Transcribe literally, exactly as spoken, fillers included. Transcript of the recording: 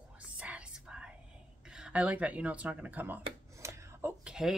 Satisfying. I like that, you know it's not gonna come off. Okay.